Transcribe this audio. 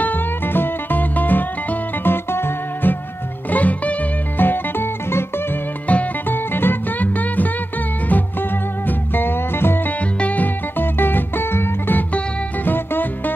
(no speech)